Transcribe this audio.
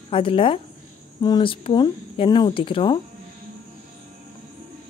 அதில் 3 ஸ்பூன் எண்ணெய் ஊற்றிக்கிறோம்.